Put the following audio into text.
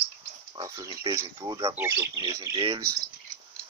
Eu fiz limpeza em tudo, já coloquei o comezinho deles.